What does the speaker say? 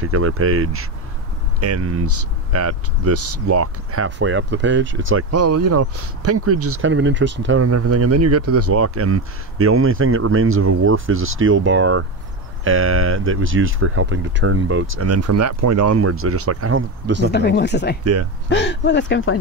Particular page ends at this lock halfway up the page. It's like, well, you know, Penkridge is kind of an interesting town and everything, and then you get to this lock, and the only thing that remains of a wharf is a steel bar that was used for helping to turn boats. And then from that point onwards, they're just like, there's nothing more to say. Yeah. Well, let's go and find